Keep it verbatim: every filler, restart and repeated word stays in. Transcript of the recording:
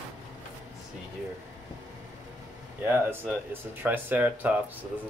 Let's see here. Yeah, it's a it's a Triceratops. So there's a